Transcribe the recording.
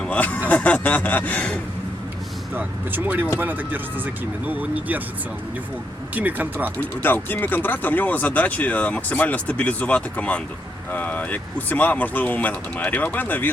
Так, почему Арривабене так держится за Кими? Ну, он не держится, у Кими контракт. Да, у Кімі контракт, а в нього задачі максимально стабілізувати команду як усіма можливими методами. А Аррівабене він